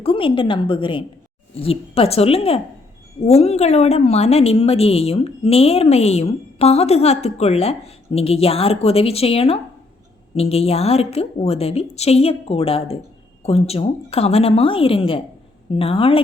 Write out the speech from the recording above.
என்று நம்புகிறேன். இப்போ சொல்லுங்க, உங்களோட மன நிம்மதியையும் நேர்மையையும் பாதுகாத்து கொள்ள நீங்கள் யாருக்கு உதவி செய்யணும்? நீங்கள் யாருக்கு உதவி செய்யக்கூடாது? கொஞ்சம் கவனமாக இருங்க. நாளை.